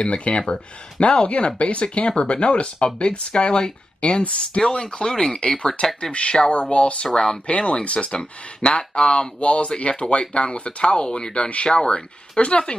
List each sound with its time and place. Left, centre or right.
0.0 s speech: left
4.6 s speech: centre
6.5 s speech: left